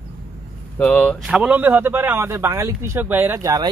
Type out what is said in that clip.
তো স্বাবলম্বী হতে পারে আমাদের বাঙালি কৃষক ভাইয়েরা যারাই।